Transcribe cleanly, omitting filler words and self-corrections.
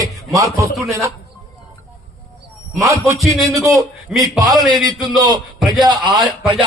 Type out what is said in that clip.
మార్పు వస్తుండేనా? మార్పు వచ్చింది ఎందుకు? మీ పాలన ఏదైతుందో ప్రజా.